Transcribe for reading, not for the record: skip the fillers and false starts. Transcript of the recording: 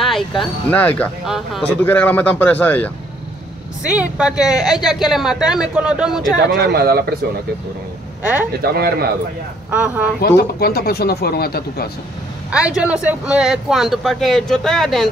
Naica. Naica. Ajá. Entonces tú quieres que la metan presa a ella. Sí, para que ella quiere matarme con los dos muchachos. ¿Estaban armadas las personas que fueron? ¿Eh? ¿Estaban armados? Ajá. ¿Cuántas personas fueron hasta tu casa? Ay, yo no sé cuánto, porque yo estoy adentro.